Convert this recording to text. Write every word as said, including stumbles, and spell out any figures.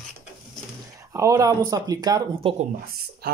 Ahora vamos a aplicar un poco más.